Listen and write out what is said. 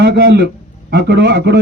కళాకారులు అక్కడ.